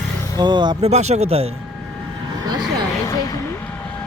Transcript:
ও, আপনার বাসা কোথায়? বাসা এই যে এখানে।